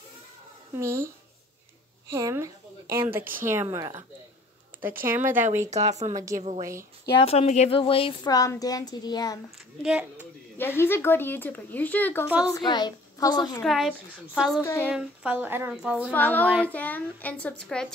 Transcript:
Me, him, and the camera. The camera that we got from a giveaway. Yeah, from a giveaway from Dan TDM. Yeah. Yeah, he's a good YouTuber. You should go subscribe. Follow him. Subscribe. Follow him. Follow. I don't follow him. Follow them and subscribe.